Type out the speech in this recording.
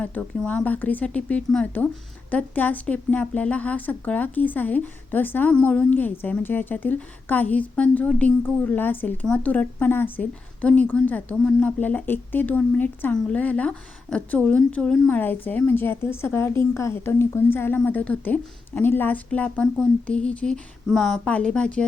मळतो किंवा भाकरीसाठी पीठ मळतो, तर त्या स्टेपने आपल्याला हा सगळा किस आहे तो असा मळून घ्यायचा आहे. म्हणजे याच्यातील काहीच पण जो डिंक उरला असेल किंवा तुरटपणा असेल तो निघून जातो. म्हणून आपल्याला 1 ते 2 मिनिट चांगलं ह्याला चोळून चोळून मळायचं आहे, म्हणजे यातील सगळा डिंक आहे तो निघून जायला मदत होते. आणि लास्टला आपण कोणतीही जी पालेभाजी.